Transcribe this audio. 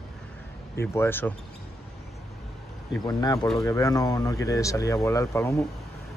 Y pues eso. Y pues nada, por lo que veo no quiere salir a volar el palomo.